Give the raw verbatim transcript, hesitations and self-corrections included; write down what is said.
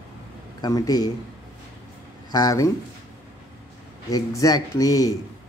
Committee having exactly.